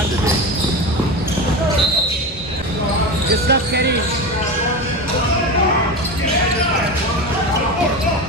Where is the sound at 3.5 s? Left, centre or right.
Right.